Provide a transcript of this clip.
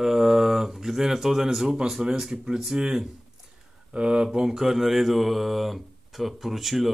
Glede na to, da ne zaupam slovenski policiji, bom kar naredil poročilo.